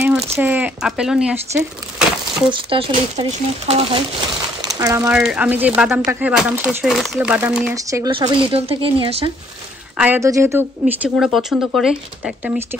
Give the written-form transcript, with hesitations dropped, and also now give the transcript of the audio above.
হচ্ছে আপেলও নিয়ে আসছে। ফ্রুটস তো আসলে ইফতারের সময় খাওয়া হয়। আর আমি যে বাদামটা খাই, বাদাম শেষ হয়ে গেছিলো, বাদাম নিয়ে আসছে। এগুলো সবই লিটল থেকে নিয়ে আসা। আয়াদও যেহেতু মিষ্টি কুমড়া পছন্দ করে, তা একটা মিষ্টি।